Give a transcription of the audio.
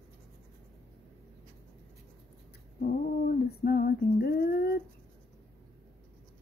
Oh, this not looking good.